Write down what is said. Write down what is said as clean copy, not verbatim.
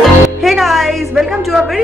Hey guys, welcome to a very